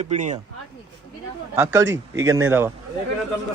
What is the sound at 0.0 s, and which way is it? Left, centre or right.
Speech, centre.